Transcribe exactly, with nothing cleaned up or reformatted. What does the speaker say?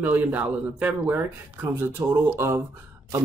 million dollars in February comes a total of a